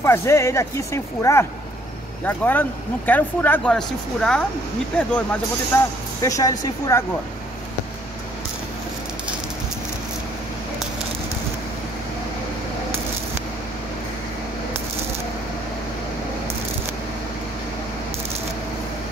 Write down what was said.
Fazer ele aqui sem furar. E agora não quero furar agora. Se furar, me perdoe, mas eu vou tentar fechar ele sem furar agora.